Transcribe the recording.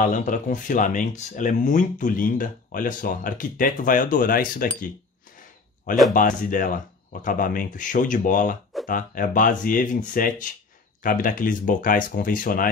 A lâmpada com filamentos, ela é muito linda, olha só, arquiteto vai adorar isso daqui. Olha a base dela, o acabamento show de bola, tá? É a base E27, cabe naqueles bocais convencionais.